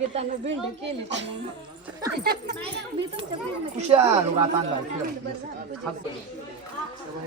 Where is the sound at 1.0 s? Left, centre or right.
Right.